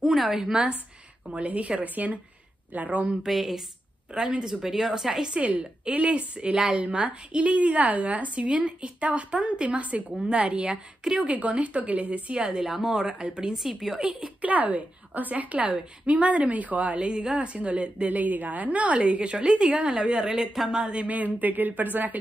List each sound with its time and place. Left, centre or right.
0.0 s speech: centre
1.3 s a woman's voice: right
3.3 s speech: centre
4.1 s a woman's voice: centre
5.3 s a woman's voice: right
6.5 s a woman's voice: centre
6.8 s a woman's voice: right
13.6 s a woman's voice: centre
14.4 s a woman's voice: right
17.0 s a woman's voice: right
21.1 s speech: right